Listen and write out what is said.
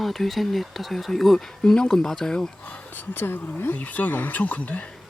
하나, 둘, 셋, 넷, 다섯, 여섯. 이거 6년근 맞아요. 진짜요 그러면? 잎사귀 엄청 큰데?